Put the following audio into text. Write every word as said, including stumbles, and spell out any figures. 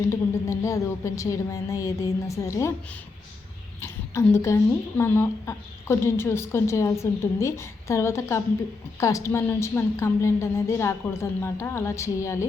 ఉంటుందండి అది ఓపెన్ చేయడమైనా ఏదైనా సరే. అందుకని మనం కొంచెం చూసుకొని చేయాల్సి ఉంటుంది. తర్వాత కంప్ కస్టమర్ నుంచి మనకు కంప్లైంట్ అనేది రాకూడదు అనమాట, అలా చేయాలి.